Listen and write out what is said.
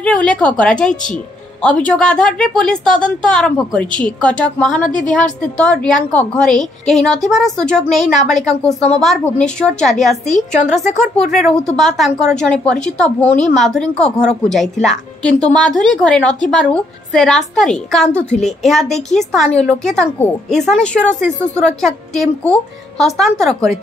ଉଲ୍ଲେଖ କରାଯାଇଛି। ଅଭିଯୋଗ ଆଧାରରେ ପୋଲିସ ତଦନ୍ତ ଆରମ୍ଭ କରିଛି। କଟକ ମହାନଦୀ ବିହାର ସ୍ଥିତ ରିୟାଙ୍କ ଘରେ କେହି ନଥିବାର ସୁଯୋଗ ନେଇ ନାବାଳିକାଙ୍କୁ ସୋମବାର ଭୁବନେଶ୍ୱର ଚାଲି ଆସି ଚନ୍ଦ୍ରଶେଖରପୁରରେ ରହୁଥିବା ତାଙ୍କର ଜଣେ ପରିଚିତ ଭଉଣୀ ମାଧୁରୀଙ୍କ ଘରକୁ ଯାଇଥିଲା। କିନ୍ତୁ ମାଧୁରୀ ଘରେ ନଥିବାରୁ ସେ ରାସ୍ତାରେ କାନ୍ଦୁଥିଲେ। ଏହା ଦେଖି ସ୍ଥାନୀୟ ଲୋକେ ତାଙ୍କୁ ଈଶାନେଶ୍ୱର ଶିଶୁ ସୁରକ୍ଷା ଟିମ୍କୁ ହସ୍ତାନ୍ତର କରିଥିଲେ।